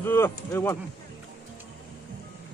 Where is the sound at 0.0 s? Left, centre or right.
Centre.